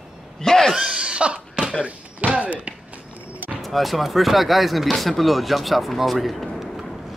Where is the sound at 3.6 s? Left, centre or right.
Centre.